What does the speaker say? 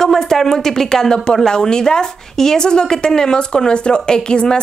Como estar multiplicando por la unidad, y eso es lo que tenemos con nuestro x más